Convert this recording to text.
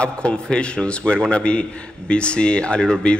Confessions. We're going to be busy a little bit.